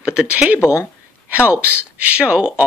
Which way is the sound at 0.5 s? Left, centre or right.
Left.